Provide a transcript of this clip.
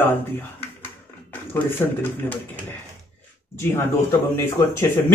डाल दिया थोड़े संतरी फ्लेवर के लिए। जी हाँ दोस्तों, अब हमने इसको अच्छे से।